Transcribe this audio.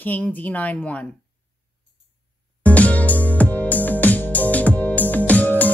King D91.